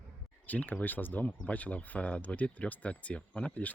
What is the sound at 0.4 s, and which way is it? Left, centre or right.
Speech, left.